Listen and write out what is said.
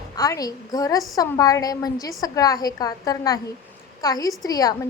आणि घरच सांभाळणे म्हणजे सगळं आहे का? तर नाही. काही स्त्रिया.